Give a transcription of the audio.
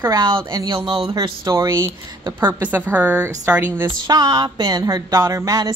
Her out and you'll know her story, the purpose of her starting this shop, and her daughter Madison.